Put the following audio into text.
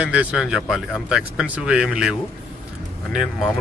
దేశమే అని చెప్పాలి. అంత ఎక్స్పెన్సివ్గా ఏమి లేవు అన్నీ మామూలు.